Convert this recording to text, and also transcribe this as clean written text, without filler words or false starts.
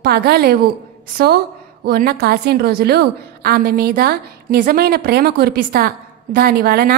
పగా లేవు. సో ఉన్న కాసిన రోజులు ఆమె మీద నిజమైన ప్రేమ కురిపిస్తా. దాని వలన.